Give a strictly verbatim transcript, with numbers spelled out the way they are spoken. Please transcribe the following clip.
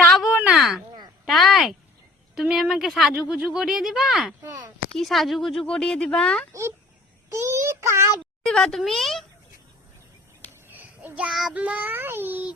যাবো না। তাই তুমি আমাকে সাজুগুজু করিয়ে দিবা? হ্যাঁ। কি সাজুগুজু করিয়ে দিবা? দিবা তুমি? জামা।